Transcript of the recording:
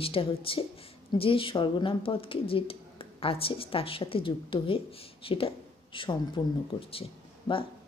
জিনিসটা হচ্ছে যে সর্বনাম পদকে যে আছে তার সাথে যুক্ত হয়ে সেটা সম্পূর্ণ করছে বা।